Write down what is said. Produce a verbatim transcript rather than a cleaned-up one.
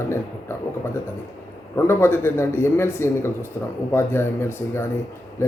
ఎన్నుకుంటారు. ఒక పద్ధతి అది. రెండో పద్ధతి ఏంటంటే ఎమ్మెల్సీ ఎన్నికలు చూస్తున్నాం. ఉపాధ్యాయ ఎమ్మెల్సీ కానీ.